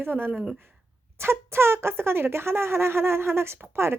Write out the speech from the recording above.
나는 차차 가스관이 이렇게 하나 하나 하나 하나씩 폭발.